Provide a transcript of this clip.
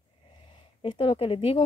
Esto es lo que les digo.